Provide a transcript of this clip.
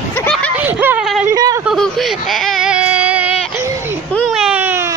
No.